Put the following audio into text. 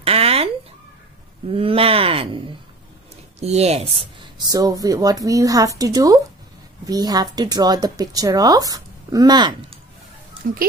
And man. Yes. So what we have to do? We have to draw the picture of man. Okay.